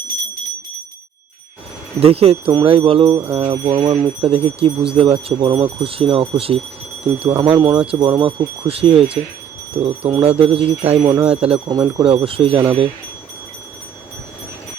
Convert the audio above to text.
দেখে তোমরাই বলো, বড়মার মুখটা দেখে কি বুঝতে পারছো, বড়মা খুশি না অখুশি? কিন্তু আমার মনে হচ্ছে বড়মা খুব খুশি হয়েছে। তো তোমাদেরও যদি তাই মনে হয় তাহলে কমেন্ট করে অবশ্যই জানাবে।